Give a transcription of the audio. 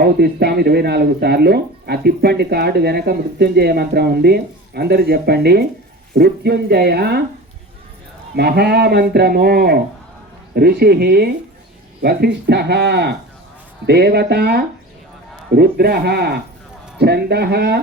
ఆహుతిస్తాం 24 సార్లు. ఆ తిప్పండి కార్డు వెనక మృత్యుంజయ మంత్రం ఉంది. అందరూ చెప్పండి. మృత్యుంజయ మహామంత్రము ఋషి వశిష్ఠ దేవత రుద్ర ఛందః.